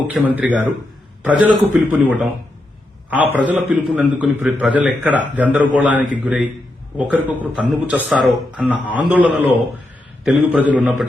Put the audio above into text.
ముఖ్యమంత్రి గారు ప్రజలకు పిలుపునివ్వటం, ఆ ప్రజల పిలుపునందుకుని ప్రజలు ఎక్కడ గందరగోళానికి గురై ఒకరికొకరు తన్నుకు చస్తారో అన్న ఆందోళనలో తెలుగు ప్రజలు ఉన్నప్పటికీ.